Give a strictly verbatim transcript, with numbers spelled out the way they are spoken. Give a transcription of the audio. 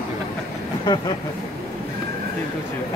検討中。